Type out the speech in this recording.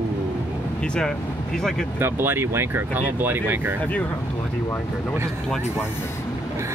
He's like a... The bloody wanker. Call him a bloody wanker. Have you heard of bloody wanker? No one says bloody wanker.